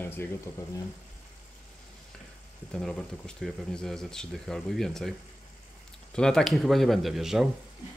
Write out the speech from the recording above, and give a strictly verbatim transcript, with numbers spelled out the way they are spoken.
Jego to pewnie ten rower to kosztuje pewnie ze, ze trzy dychy albo i więcej. To na takim chyba nie będę wjeżdżał.